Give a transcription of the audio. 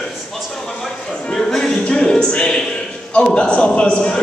I'll turn on my microphone. We're really good. Really good. Oh, that's our first.